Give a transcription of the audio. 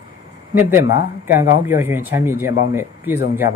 နှစ်သစ်မှာကံကောင်းပျော်ရွှင်ချမ်းမြေ့ခြင်းအပေါင်းနဲ့ပြည့်စုံကြပါ။